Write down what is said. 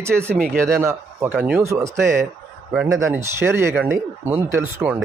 దయచేసి మీకు ఏదైనా ఒక న్యూస్ వస్తే వెంటనే దాన్ని షేర్ చేయకండి, ముందు తెలుసుకోండి.